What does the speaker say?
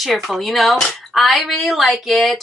Cheerful, you know? I really like it.